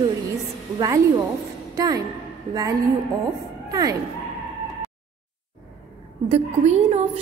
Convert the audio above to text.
Stories, Value of Time. Value of Time. The Queen of